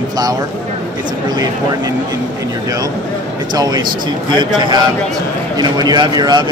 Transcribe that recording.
Flour. It's really important in your dough. It's always too good to have, you know, when you have your oven.